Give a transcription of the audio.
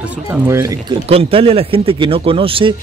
Resultados. Bueno, contale a la gente que no conoce.